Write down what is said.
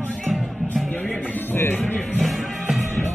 Ya viene. Sí.